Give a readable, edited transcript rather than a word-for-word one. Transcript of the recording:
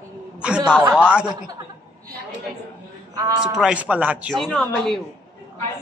Ay, bawal. Surprise pa lahat yun. Sino ang baliw?